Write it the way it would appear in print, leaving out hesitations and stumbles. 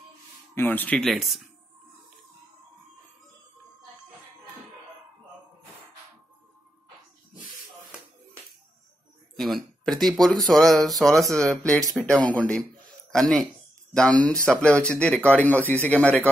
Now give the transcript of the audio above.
ఇంకోండి street lights. ఇదిగోండి ప్రతి పోల్కి సోలార్ ప్లేట్స్ పెట్టామనుకోండి, అన్నీ దాని నుంచి సప్లై వచ్చింది, recording CC camera record.